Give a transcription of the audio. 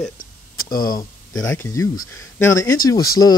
That I can use. Now the engine was